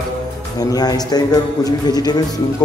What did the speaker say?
धनिया, इस टाइप का कुछ भी वेजिटेबल्स उनको।